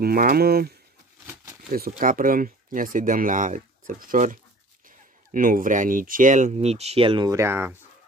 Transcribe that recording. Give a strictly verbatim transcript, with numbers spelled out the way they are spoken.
Mamă, pe sub capră, ia să-i dăm la țăpșor. Nu vrea nici el, nici el nu vrea.